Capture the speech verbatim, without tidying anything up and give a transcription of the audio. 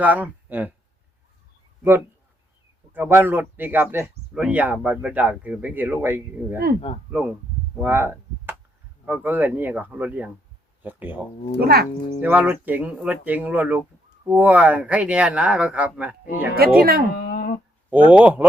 ฟัง เออ รถกับบ้านรถปิกอัพเด้รถอย่างบัดบัดดาคือเป็นเขียนลงไป อืม ลงว่าเขาก็เอิ้นนี่ก็รถอย่าง จักเดียว รถลาก แต่ว่ารถเก๋งรถเก๋งรถลูกปัวใครเนี่ยนะเขาขับมาอีหยัง เจ็ดที่นั่ง โอ้